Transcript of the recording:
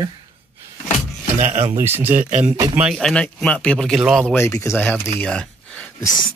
And that unloosens it. And I might not be able to get it all the way because I have the this